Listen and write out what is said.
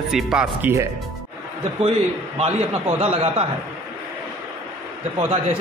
से पास की है। जब कोई माली अपना पौधा लगाता है, जब पौधा जैसे।